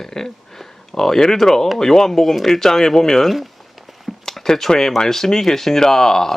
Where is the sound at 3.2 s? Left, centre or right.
Centre.